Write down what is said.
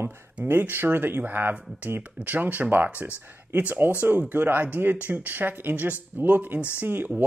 Make sure that you have deep junction boxes. It's also a good idea to check and just look and see what